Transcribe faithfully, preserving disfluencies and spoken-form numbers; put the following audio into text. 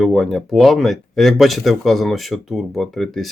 Керування плавне. Як бачите, вказано, що турбо.